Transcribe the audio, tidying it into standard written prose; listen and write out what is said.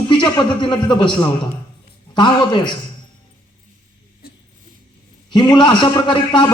चुकीच्या पद्धतीनं तिथं बसला होता. का होतंय असं? ही मुलं अशा प्रकारे का?